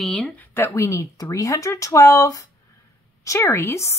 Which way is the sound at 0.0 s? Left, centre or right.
Centre.